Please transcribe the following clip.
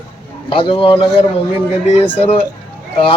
खाजाबाबा नगर, मोमीन गल्ली हे सर्व.